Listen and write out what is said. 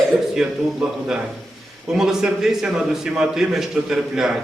Святу благодать. Умилосердися над усіма тими, що терплять.